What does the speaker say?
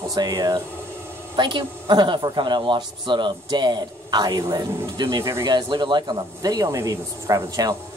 We'll say, thank you for coming out and watching this episode of Dead Island. Do me a favor, you guys, leave a like on the video, maybe even subscribe to the channel.